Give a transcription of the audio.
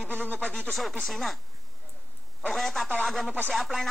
Bibilin mo pa dito sa opisina. O kaya tatawagan mo pa si upline.